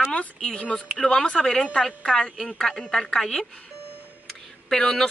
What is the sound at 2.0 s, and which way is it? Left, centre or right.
Speech, centre.